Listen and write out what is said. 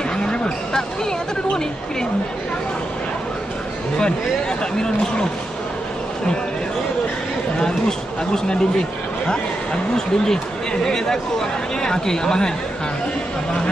Dengan siapa? Tak, ni antara dua ni. Pilih. Tuan, tak Mira nombor 10. Ni. Agus dengan DJ. Ha? Agus DJ. Okey, Abang Han. Ha, Abang.